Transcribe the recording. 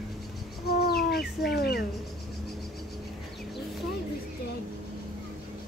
Awesome. Looks like he's dead.